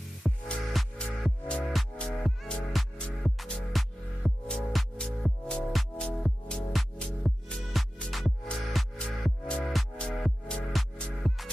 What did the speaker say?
(no speech)